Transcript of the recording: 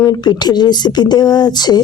পিঠের রেসিপি দেওয়া আছে।